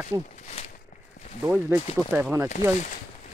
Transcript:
Com 2 meses que eu tô cevando aqui, ó.